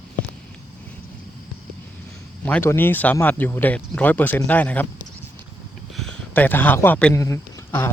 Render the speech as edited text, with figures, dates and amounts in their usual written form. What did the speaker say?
ไม้ตัวนี้สามารถอยู่แดด100%ได้นะครับ แต่ถ้าหากว่าเป็น